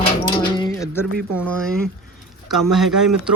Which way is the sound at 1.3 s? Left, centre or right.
Centre.